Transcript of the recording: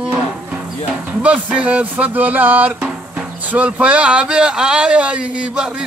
بە 300 دۆلار چۆل پەیا بێ ئایای بەڕی.